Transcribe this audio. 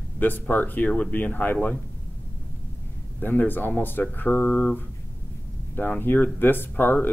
This part here would be in highlight. Then there's almost a curve down here. This part